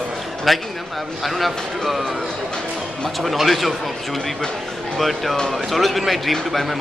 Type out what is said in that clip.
Liking them. I don't have much of a knowledge of jewelry, but it's always been my dream to buy my